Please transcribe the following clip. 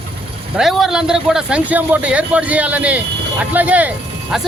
డ్రైవర్లందరూ కూడా సంక్షేమ బోర్డు ఏర్పాటు చేయాలని, అట్లాగే.